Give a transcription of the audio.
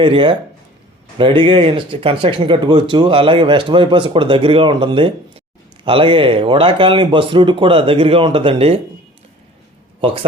Area రెడీగా construction కట్టుకోవచ్చు. అలాగే వెస్ట్ బైపాస్ కూడా దగ్గరగా ఉంటుంది. అలాగే ఉడా colony bus route కూడా దగ్గరగా ఉంటుందండి. ఒకసారి.